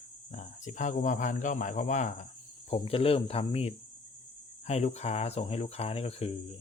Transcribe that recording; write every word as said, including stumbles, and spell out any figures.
สิบห้า กุมภาพันธ์ก็หมายความว่าผมจะเริ่มทำมีด ให้ลูกค้าส่งให้ลูกค้านี่ก็คือ